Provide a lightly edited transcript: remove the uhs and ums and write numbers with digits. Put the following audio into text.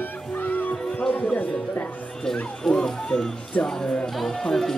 How does a bastard orphan daughter of a harpy